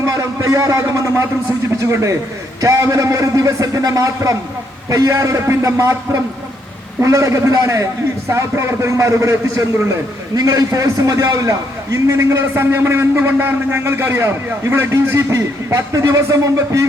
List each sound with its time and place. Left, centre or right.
0.0 s a man's voice: right
7.0 s a man's voice: right